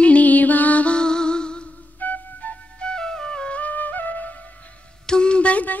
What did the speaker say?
പെണ്ണേ വാവാ. തുമ്പ.